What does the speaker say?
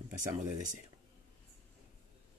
Empezamos desde cero.